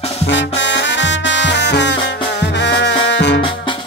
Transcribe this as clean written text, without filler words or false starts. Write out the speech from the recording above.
(no speech)